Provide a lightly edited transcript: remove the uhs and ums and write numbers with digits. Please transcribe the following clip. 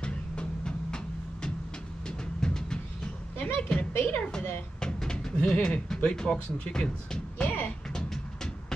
They're making a beat over there. Yeah, beatboxing chickens. Yeah.